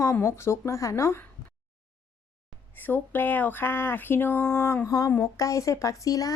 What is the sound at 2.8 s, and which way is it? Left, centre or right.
Speech, left.